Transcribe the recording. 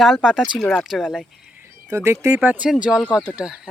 জাল পাতা ছিল রাত্রেবেলায়, তো দেখতেই পাচ্ছেন জল কতটা।